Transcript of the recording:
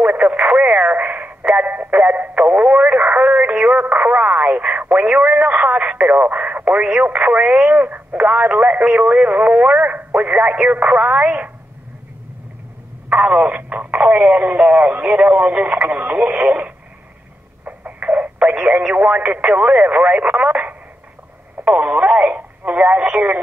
With the prayer that the Lord heard your cry. When you were in the hospital, were you praying, God, let me live more? Was that your cry? I was praying to get over this condition. But you wanted to live, right, Mama? Oh, right. I sure.